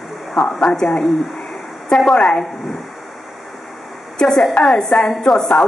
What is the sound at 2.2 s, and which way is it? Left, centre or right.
Speech, centre.